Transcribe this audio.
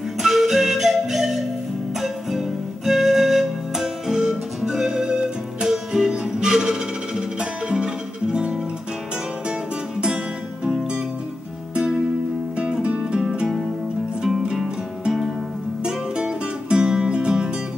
(no speech)